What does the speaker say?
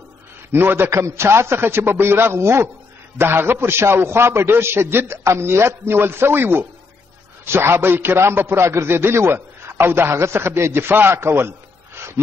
نو د کوم چا څخه چې به بیرغ و، د هغه پر شاوخوا به ډېر شدید امنیت نیول سوی و. صحابه کرام به پر راګرځېدلي وه او د هغه څخه به دفاع کول.